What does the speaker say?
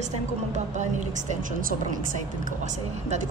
First time ko magpapa-nail extension, sobrang excited ko kasi dati.